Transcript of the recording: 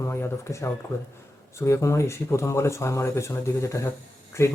যাদবকে সে out করে দেয়। সূর্যকুমার এসেই প্রথম বলে ছয় মারে পেছনের দিকে, যেটা ট্রেড।